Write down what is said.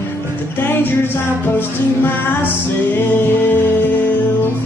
But the dangers I pose to myself.